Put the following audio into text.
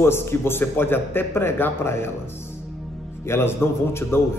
Que você pode até pregar para elas, e elas não vão te dar ouvido.